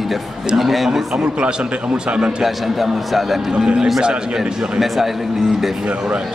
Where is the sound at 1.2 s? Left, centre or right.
Right.